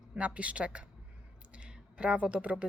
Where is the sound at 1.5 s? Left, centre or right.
Right.